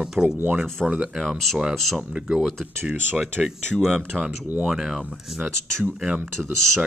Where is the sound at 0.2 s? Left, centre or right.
Right.